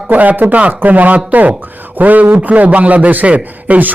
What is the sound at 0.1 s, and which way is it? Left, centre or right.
A man's voice, right.